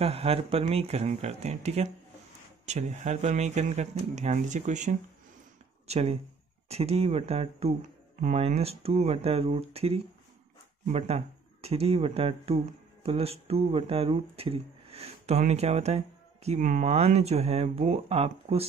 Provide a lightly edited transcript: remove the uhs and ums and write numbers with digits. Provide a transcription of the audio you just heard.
का हर परिमेयीकरण करते हैं। ठीक है, चलिए हर परिमेयीकरण करते हैं, ध्यान दीजिए क्वेश्चन। चलिए 3/2 माइनस 2/√3 बटा 3/2 प्लस 2/√3। तो हमने क्या बताया कि मान जो है वो आपको